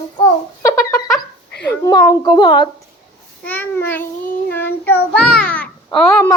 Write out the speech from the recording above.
মাংস ভাত।